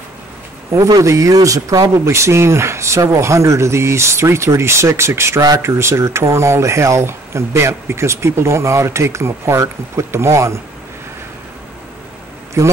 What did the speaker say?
Over the years, I've probably seen several hundred of these 336 extractors that are torn all to hell and bent because people don't know how to take them apart and put them on. If you'll